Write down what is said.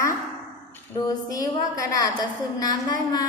ดูซิว่ากระดาษจะซึมน้ำได้ไหม